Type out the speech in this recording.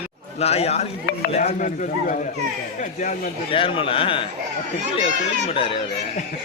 நான் யாருக்கு போன் சேர்மனா? இல்லையா, சொல்லிக்க மாட்டாரு அவரு.